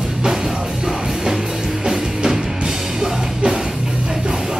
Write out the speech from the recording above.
(no speech)